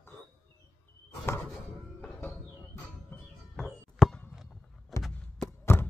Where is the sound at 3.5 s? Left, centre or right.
Centre.